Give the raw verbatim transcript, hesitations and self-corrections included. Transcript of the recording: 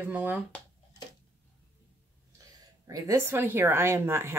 Them alone. All right, this one here I am not happy.